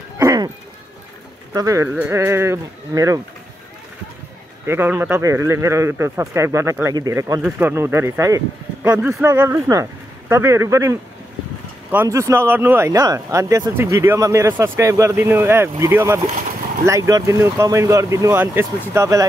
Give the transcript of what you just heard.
तपाईँहरूले मेरो एकाउन्टमा तपाईँहरूले मेरो त्यो सब्सक्राइब गर्नको लागि धेरै कन्जुस गर्नु हुँदो रहेछ है। कन्जुस नगर्नुहोस् न, तपाईँहरू पनि कन्जुस नगर्नु होइन। अनि त्यसपछि भिडियोमा मेरो सब्सक्राइब गरिदिनु, ए भिडियोमा लाइक गरिदिनु, कमेन्ट गरिदिनु। अनि त्यसपछि तपाईँलाई।